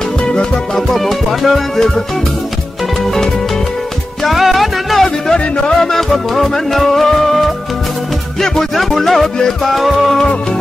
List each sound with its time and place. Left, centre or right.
0.2 s music: left
0.7 s music: centre
4.2 s music: centre
5.0 s music: centre
5.9 s music: centre